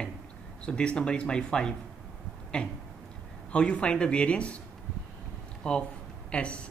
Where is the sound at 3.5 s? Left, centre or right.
Centre.